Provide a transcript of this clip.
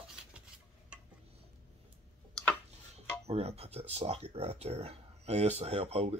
We're going to put that socket right there. Maybe this will help hold it.